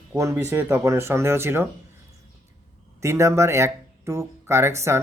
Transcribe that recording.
কোন বিষয়ে তপনের সন্দেহ ছিল? 3 নাম্বার, একটু কারেকশান।